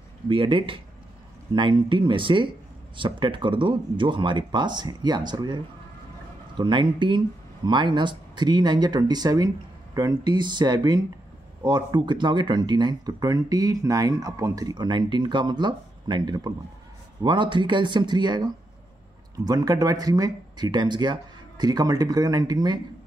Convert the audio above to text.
We added 19 में से subtract कर दो जो हमारे पास है, ये आंसर हो जाएगा। तो 19 माइनस 3 9 या 27, 27 और 2 कितना हो गया 29, तो 29 अपॉन 3 और 19 का मतलब 19 अपॉन 1, 1 और 3 का एलसीएम 3 आएगा, 1 का डिवाइड 3 में 3 टाइम्स गया, 3 का मल्टीप्लाई करेगा 19 में।